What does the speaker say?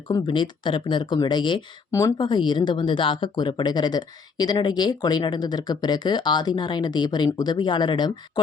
வினீத் தரப்பினருக்கும் இடையே முன்பகை இருந்து வந்ததாக கூறப்படுகிறது. இதனிடையே கொலை நடந்ததற்கு பிறகு ஆதிநாராயண தேவரின் உதவியாளரிடம்.